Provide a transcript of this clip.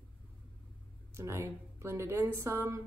And I blend it in some.